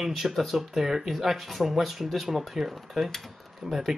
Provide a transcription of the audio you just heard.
Ship that's up there is actually from Western, this one up here, okay? Get my big